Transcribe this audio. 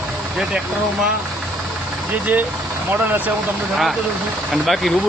જે ટ્રેક્ટરોમાં જે જે મોડલ હશે હું તમને જણાવતો જઉં છું. અને બાકી રૂબરૂ.